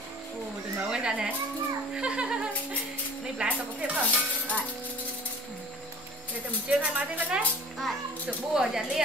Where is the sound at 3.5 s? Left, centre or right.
Right.